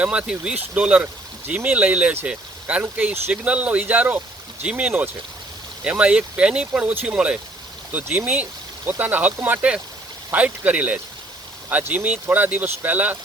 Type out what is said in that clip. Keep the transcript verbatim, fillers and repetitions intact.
એમાંથી વીસ dollar Jimmy લઈ લે છે, કારણ કે એ સિગ્નલનો ઇજારો જીમીનો છે. એમાં એક પેની પણ ઓછી મળે તો જીમી પોતાના હક માટે ફાઇટ કરી લે છે. આ જીમી થોડા દિવસ પહેલાં.